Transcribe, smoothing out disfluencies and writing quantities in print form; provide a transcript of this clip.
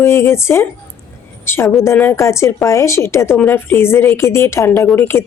হয়ে গেছে সাবুদানার কাচের পায়েস। এটা তোমরা ফ্রিজে রেখে দিয়ে ঠান্ডা করে খেতে।